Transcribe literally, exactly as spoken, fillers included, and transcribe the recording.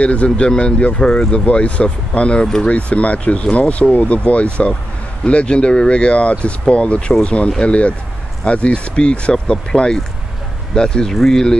Ladies and gentlemen, you have heard the voice of Honorable Racey Matthews and also the voice of legendary reggae artist Paul the Chosen One Elliott as he speaks of the plight that is really.